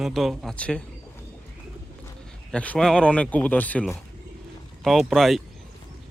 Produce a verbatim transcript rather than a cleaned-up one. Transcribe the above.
মতো আছে। একসময় আমার অনেক কবুতর ছিল, তাও প্রায়।